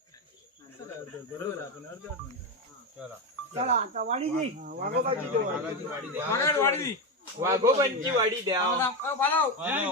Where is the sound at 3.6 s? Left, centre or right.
Right.